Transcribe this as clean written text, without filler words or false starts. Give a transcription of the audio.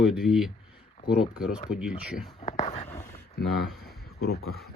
Дві коробки розподільчі на коробках.